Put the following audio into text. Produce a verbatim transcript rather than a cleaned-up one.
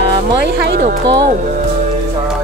Mới thấy được cô.